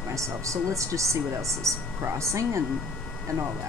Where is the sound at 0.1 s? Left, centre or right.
Right.